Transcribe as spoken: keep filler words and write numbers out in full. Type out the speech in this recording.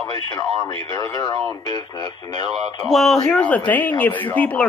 Salvation Army. They're their own business, and they're allowed to. Well, here's the thing: if people are